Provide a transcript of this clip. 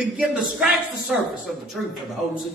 Begin to scratch the surface of the truth of the whole situation.